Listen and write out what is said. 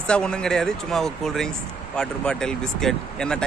ஒன்றும் கிடையாது, சும்மா cool drinks, water bottle, biscuit. என்ன.